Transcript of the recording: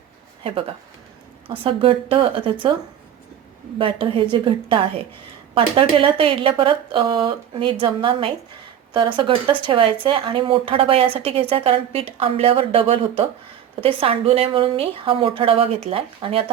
हे बघा, असं घट्ट त्याचं बॅटर हे जे घट्ट आहे, पातळ केलं तर इडल्या परत नीट जमणार नाहीत, तर असं घट्टच ठेवायचं आहे. आणि मोठा डबा यासाठी घ्यायचा आहे कारण पीठ आंबल्यावर डबल होतं, तर ते सांडू नये म्हणून मी हा मोठा डबा घेतला आहे. आणि आता